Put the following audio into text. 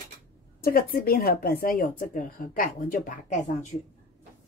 这个制冰盒本身有这个盒盖，我们就把它盖上去。